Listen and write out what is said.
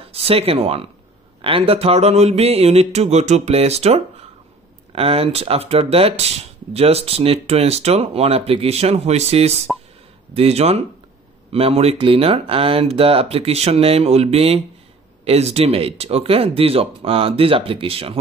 Second one. And the third one will be you need to go to Play Store, and after that just need to install one application, which is this one, Memory Cleaner, and the application name will be SDMate. Okay, this application.